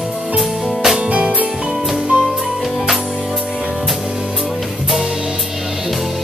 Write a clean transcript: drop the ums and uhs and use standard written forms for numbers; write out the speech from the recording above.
(no speech)